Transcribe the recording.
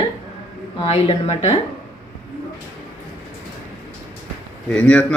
Oil అనమాట. ఏం చేస్తున్నారు?